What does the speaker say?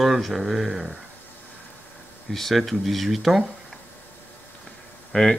J'avais 17 ou 18 ans. Et